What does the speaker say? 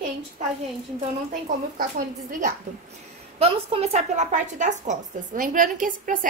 Quente, tá, gente? Então não tem como eu ficar com ele desligado. Vamos começar pela parte das costas. Lembrando que esse processo